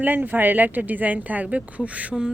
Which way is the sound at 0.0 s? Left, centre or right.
Right.